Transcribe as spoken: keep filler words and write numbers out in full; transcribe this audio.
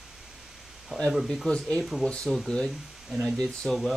However, because April was so good and I did so well,